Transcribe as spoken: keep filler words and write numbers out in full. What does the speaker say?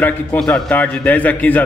Terá que contratar de dez a quinze.